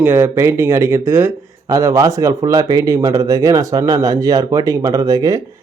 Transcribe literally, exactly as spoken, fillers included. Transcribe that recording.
Painting அடிக்கிறதுக்கு, அதை வாசக்கால் ஃபுல்லாக பெயிண்டிங் பண்ணுறதுக்கு, நான் சொன்ன அந்த அஞ்சு ஆறு கோட்டிங் பண்ணுறதுக்கு.